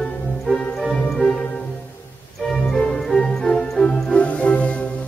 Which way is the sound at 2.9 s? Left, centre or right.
Centre.